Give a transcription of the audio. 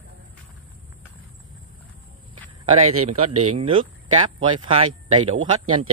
Ở đây thì mình có điện, nước, cáp, wifi đầy đủ hết nha anh chị.